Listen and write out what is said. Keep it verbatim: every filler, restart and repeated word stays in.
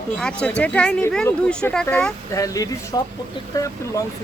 আচ্ছা, যেটাই নেবেন দুইশো টাকা। হ্যাঁ, লেডিস সব প্রত্যেকটাই আপনি লং।